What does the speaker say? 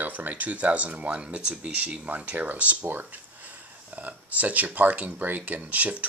From a 2001 Mitsubishi Montero Sport. Set your parking brake and shift.